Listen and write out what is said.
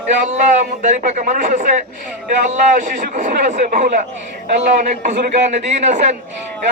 এ আল্লাহ, দাড়ি পাকা মানুষ আছে, এ আল্লাহ, শিশু কিশোর আছে মাওলা। আল্লাহ, অনেক বুজুর্গান দ্বীন আছেন।